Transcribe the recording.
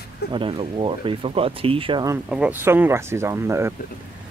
I don't look waterproof. I've got a t-shirt on. I've got sunglasses on that are